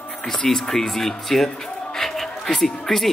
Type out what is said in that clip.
Chrissy is crazy. See her? Chrissy, Chrissy.